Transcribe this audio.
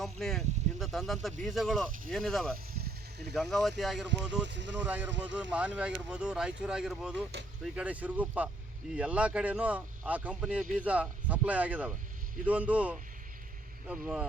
ಕಂಪ್ನಿಯಿಂದ ತಂದಂಥ ಬೀಜಗಳು ಏನಿದಾವೆ, ಇಲ್ಲಿ ಗಂಗಾವತಿ ಆಗಿರ್ಬೋದು, ಸಿಂಧನೂರು ಆಗಿರ್ಬೋದು, ಮಾನ್ವಿ ಆಗಿರ್ಬೋದು, ರಾಯಚೂರು ಆಗಿರ್ಬೋದು, ಈ ಕಡೆ ಸಿರುಗುಪ್ಪ, ಈ ಎಲ್ಲ ಕಡೆಯೂ ಆ ಕಂಪನಿಯ ಬೀಜ ಸಪ್ಲೈ ಆಗಿದ್ದಾವೆ. ಇದೊಂದು.